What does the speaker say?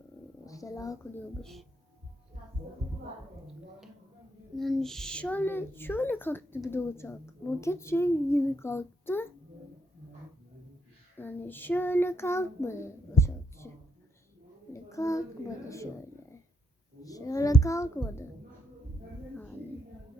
Selam kuruyormuş. Yani şöyle şöyle kalktı bir de uçak. Roket şey gibi kalktı. Yani şöyle kalkmadı uçak. Şöyle kalkmadı şöyle. Şöyle kalkmadı. Yani.